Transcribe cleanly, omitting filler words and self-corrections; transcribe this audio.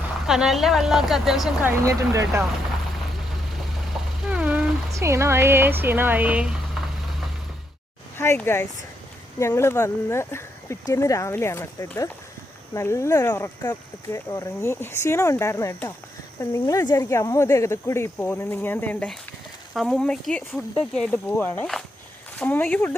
കനാലിലെ വെള്ളമൊക്കെ അത്യാവശ്യം കഴിഞ്ഞിട്ടുണ്ട് കേട്ടോ. ക്ഷീണമായേ ക്ഷീണമായേ. ഹായ് ഗൈസ്, ഞങ്ങൾ വന്ന് പിറ്റേന്ന് രാവിലെയാണ് കേട്ടോ ഇത്. നല്ലൊരു ഉറക്കമൊക്കെ ഉറങ്ങി ക്ഷീണമുണ്ടായിരുന്നു കേട്ടോ. അപ്പം നിങ്ങൾ വിചാരിക്കും അമ്മ ഇത് ഏത് കൂടി പോകുന്നെന്ന്. ഞാൻ തേണ്ടേ അമ്മുമ്മയ്ക്ക് ഫുഡൊക്കെ ആയിട്ട് പോവാണേ. അമ്മുമ്മയ്ക്ക് ഫുഡ്.